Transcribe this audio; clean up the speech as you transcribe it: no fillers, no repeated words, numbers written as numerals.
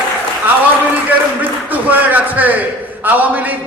আওয়ামী লীগের মৃত্যু হয়ে গেছে। আওয়ামী লীগ।